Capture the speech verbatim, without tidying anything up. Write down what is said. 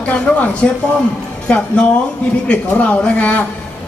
กันระหว่างเชฟป้อมกับน้องพีพีกฤษฏ์ของเรานะฮะ